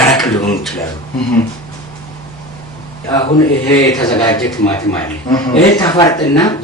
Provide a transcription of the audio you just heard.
ደረቅ ሊሆኑ ይችላሉ። አሁን ይሄ የተዘጋጀ ቲማቲም አለ። ይሄ ታፈርጥና።